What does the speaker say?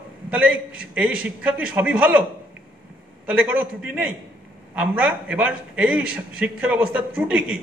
তাহলে এই শিক্ষা কি সবই ভালো? তাহলে কোনো ত্রুটি নেই? আমরা এবার এই শিক্ষা ব্যবস্থার ত্রুটি কি?